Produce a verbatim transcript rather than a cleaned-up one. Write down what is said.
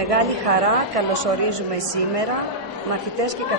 Μεγάλη χαρά καλωσορίζουμε σήμερα μαθητές και